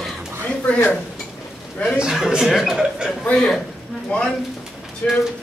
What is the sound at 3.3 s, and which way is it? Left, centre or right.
Speech, centre.